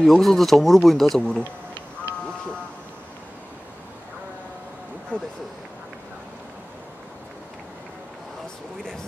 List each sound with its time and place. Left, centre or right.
0.0 s speech: centre
5.1 s speech: centre